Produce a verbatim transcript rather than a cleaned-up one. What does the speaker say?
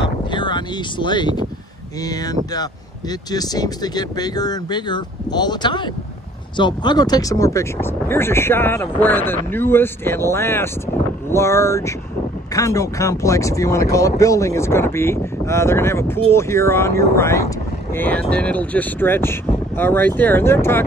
Here on East Lake, and uh, it just seems to get bigger and bigger all the time. So I'll go take some more pictures. Here's a shot of where the newest and last large condo complex, if you want to call it, building is gonna be. Uh, they're gonna have a pool here on your right, and then it'll just stretch uh, right there. And they're talking